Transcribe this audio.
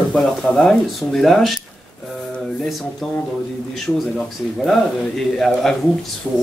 Pas leur travail, sont des lâches, laissent entendre des choses alors que c'est... Voilà, et avouent qu'ils se font.